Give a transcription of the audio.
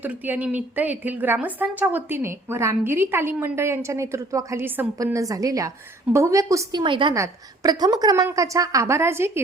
तृतीयानिमित्त येथील ग्रामस्थांच्या वतीने व रामगिरी तालीम मंडळ यांच्या नेतृत्वाखाली संपन्न झालेल्या भव्य कुस्ती मैदानात प्रथम क्रमांकाच्या आबाराजे.